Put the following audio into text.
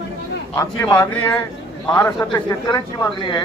आमची मागणी आहे, महाराष्ट्रातल्या शेतकऱ्यांची मागणी आहे.